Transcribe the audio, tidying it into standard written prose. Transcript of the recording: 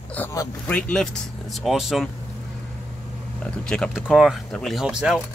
My brake lift, it's awesome. I can check up the car. That really helps out.